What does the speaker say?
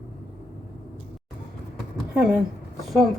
Hemen son.